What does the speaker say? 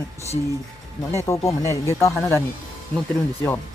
氏のね、投稿もね、月刊花田に載ってるんですよ。